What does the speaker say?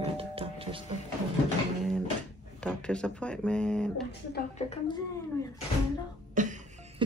At the doctor's appointment. Doctor's appointment. Once the doctor comes in, we have to turn it off.